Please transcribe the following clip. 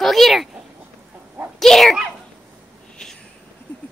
Go get her! Get her!